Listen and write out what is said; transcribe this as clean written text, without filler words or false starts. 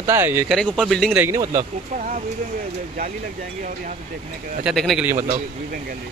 पता है ये करे ऊपर बिल्डिंग रहेगी ना मतलब? ऊपर हाँ, जाली लग जाएंगी और यहाँ से देखने के। अच्छा, देखने के लिए मतलब। Viewing gallery.